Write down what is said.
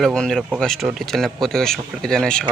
Hello বন্ধুরা, প্রকাশ story চ্যানেলের পক্ষ থেকে সকলকে জানাই।